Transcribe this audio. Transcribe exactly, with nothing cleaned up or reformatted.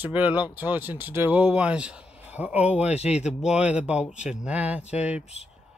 A bit of Loctiting to do. Always, always either wire the bolts in there tubes.